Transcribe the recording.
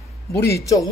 물이 있죠.